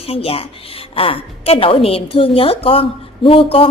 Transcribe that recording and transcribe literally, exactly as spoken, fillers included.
Khán giả. À, cái nỗi niềm thương nhớ con, nuôi con.